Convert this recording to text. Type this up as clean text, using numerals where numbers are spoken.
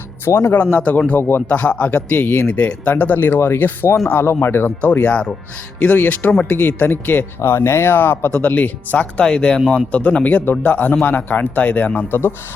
ಫೋನ್ಗಳನ್ನು ತಗೊಂಡು ಹೋಗುವಂತಹ ಅಗತ್ಯ ಏನಿದೆ? ತಂಡದಲ್ಲಿರುವವರಿಗೆ ಫೋನ್ ಅಲೋ ಮಾಡಿರೋಂಥವ್ರು ಯಾರು? ಇದು ಎಷ್ಟರ ಮಟ್ಟಿಗೆ ಈ ತನಿಖೆ ನ್ಯಾಯ ಪಥದಲ್ಲಿ ಸಾಕ್ತಾ ಇದೆ ಅನ್ನುವಂಥದ್ದು ನಮಗೆ ದೊಡ್ಡ ಅನುಮಾನ ಕಾಣ್ತಾ ಇದೆ ಅನ್ನುವಂಥದ್ದು.